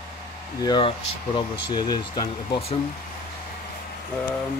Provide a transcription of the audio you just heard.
The arch, but obviously it is down at the bottom.